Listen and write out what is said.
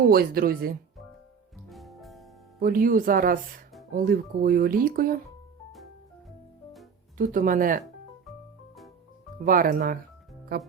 Ось, друзі, полью зараз оливковою олійкою. Тут у мене варена капуста.